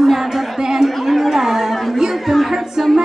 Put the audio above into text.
Never been in love, and you've been hurt so much.